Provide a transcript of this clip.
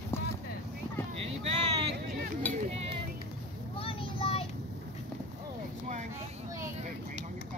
Any bag. Swing. Hey, weight on your back.